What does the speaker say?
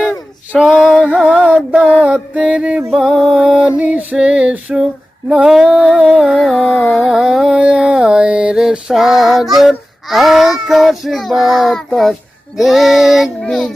শাহাদাতের বাণী সে শোনায় রে সাগর আকাশ বাতাস দেখবি।